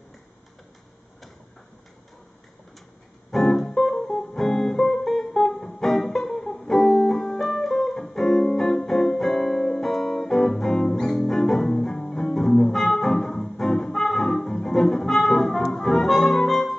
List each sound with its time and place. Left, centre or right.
3.3 s music: centre